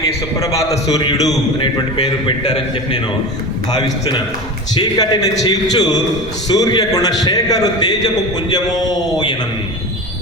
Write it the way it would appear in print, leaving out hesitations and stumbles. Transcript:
సుప్రభాత సూర్యుడు అనేటువంటి పేరు పెట్టారని చెప్పి నేను భావిస్తున్నాను. చీకటిని చీల్చు సూర్య గుణశేఖరు తేజపు పుంజమోయనన్.